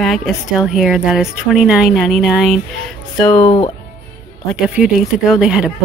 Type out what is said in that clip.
Bag is still here. That is $29.99. So like a few days ago, they had a